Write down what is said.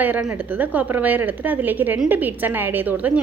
വയറാണ് എടുത്തത്. Copper wire എടുത്തിട്ട് അതിലേക്ക് 2 ബീഡ്സാണ് ആഡ് ചെയ്ത് കൊടുത്തത്.